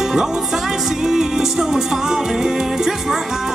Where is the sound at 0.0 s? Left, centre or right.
Centre.